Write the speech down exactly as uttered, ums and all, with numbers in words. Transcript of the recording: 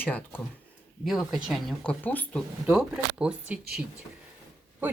Спочатку білокачанну капусту добре посічіть.